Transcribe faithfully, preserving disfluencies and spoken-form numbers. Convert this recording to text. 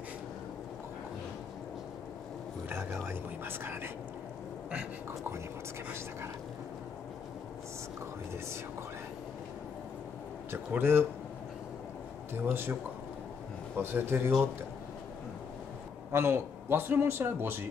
ここの裏側にもいますからね。ここにもつけましたから。すごいですよこれ。じゃあこれ電話しようか。忘れてるよって。あの忘れ物してない？帽子。